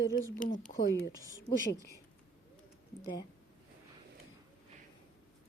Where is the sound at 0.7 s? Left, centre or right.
Left.